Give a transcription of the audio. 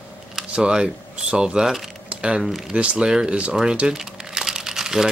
So I solve that, and this layer is oriented. Then I